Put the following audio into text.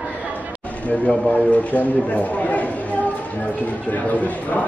Maybe I'll buy you a candy bar. And I can eat your belly.